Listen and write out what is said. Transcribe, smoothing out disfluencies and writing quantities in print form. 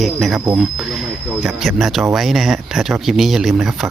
ขนะครับผม ครับแคปหน้าจอไว้นะฮะ ถ้าชอบคลิปนี้อย่าลืมนะครับฝาก